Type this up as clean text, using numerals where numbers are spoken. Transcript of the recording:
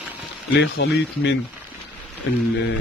ليه خليط من.